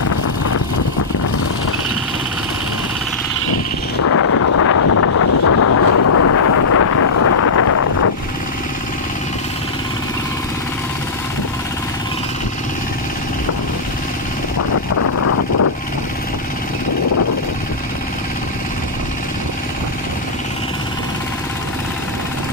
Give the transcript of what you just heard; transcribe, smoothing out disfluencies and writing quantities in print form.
(no speech)